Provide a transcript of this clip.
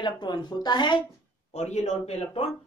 Electron होता है और ये lone pair electron.